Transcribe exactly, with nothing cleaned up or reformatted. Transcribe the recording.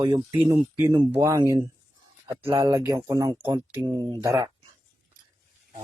Yung pinong-pinong buhangin at lalagyan ko ng konting darak.